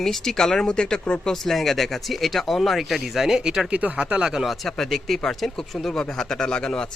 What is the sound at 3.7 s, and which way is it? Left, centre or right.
Speech, right.